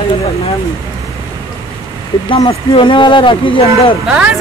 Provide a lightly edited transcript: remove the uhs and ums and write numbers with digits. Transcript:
कितना मस्ती होने वाला है राखी जी अंदर।